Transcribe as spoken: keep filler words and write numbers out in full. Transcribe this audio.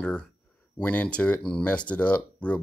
Went into it and messed it up real.